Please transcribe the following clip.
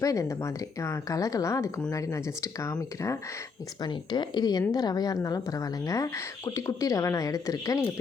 இப்போ இது இந்த மாதிரி கலக்கலாம். அதுக்கு முன்னாடி நான் ஜஸ்ட்டு காமிக்கிறேன். மிக்ஸ் பண்ணிவிட்டு இது எந்த ரவையாக இருந்தாலும் பரவாயில்லைங்க. குட்டி குட்டி ரவை நான் எடுத்திருக்கேன். நீங்கள்.